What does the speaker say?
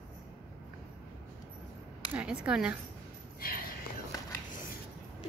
Alright, let's go now.